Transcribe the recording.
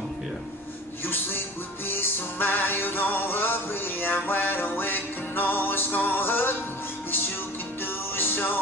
Yeah. You sleep with peace of mind, you don't worry. I'm wide awake and know it's gonna hurt me. Least you can do is show.